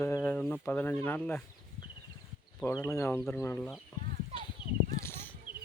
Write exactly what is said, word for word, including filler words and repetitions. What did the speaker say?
இன்னும் பதினஞ்சு நாளில் புடலங்காய் வந்துடும் நல்லா.